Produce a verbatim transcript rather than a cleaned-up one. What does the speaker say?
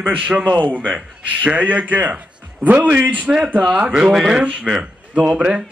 Шановне. Ще яке? Величне, так, добре. Величне. Добре.